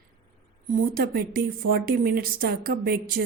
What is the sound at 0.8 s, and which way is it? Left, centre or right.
A woman's voice, right.